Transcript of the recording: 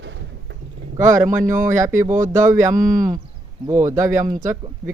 कर्मण्यो ह्यपि बोद्धव्यं बोद्धव्यं च.